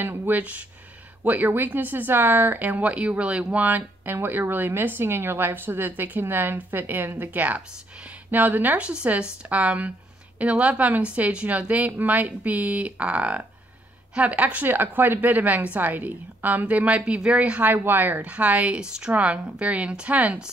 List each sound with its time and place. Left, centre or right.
0.0 s speech: right
0.4 s a woman's voice: right